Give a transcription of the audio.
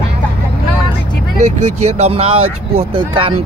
នេះគឺជាដំណើរឆ្ពោះទៅកាន់